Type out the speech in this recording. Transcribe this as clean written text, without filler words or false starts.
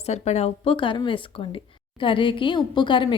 సరిపడా ఉప్పు కారం వేసుకోండి. కర్రీకి ఉప్పు కారం.